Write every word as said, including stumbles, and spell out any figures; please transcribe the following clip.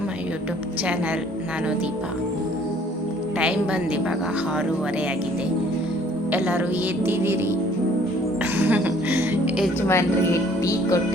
My YouTube channel. ನಾನು Deepa. Time ಬಂದು ಇವಾಗ ಆರೂವರೆ ಆಗಿದೆ. ಎಲ್ಲರೂ ಎದ್ದಿದ್ದೀರಿ? ಯಜಮಾನ್ರಿಗೆ ಟೀ ಕೊಟ್ಟು.